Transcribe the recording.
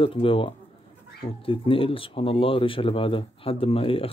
تقوم جاية واقعة وتتنقل سبحان الله الريشة اللي بعدها لحد ما إيه.